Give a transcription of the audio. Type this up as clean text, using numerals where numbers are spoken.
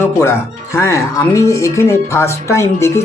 পোড়া। হ্যাঁ, আমি এখানে ফার্স্ট টাইম দেখেছি।